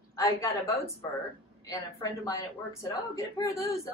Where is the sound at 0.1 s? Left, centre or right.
Centre.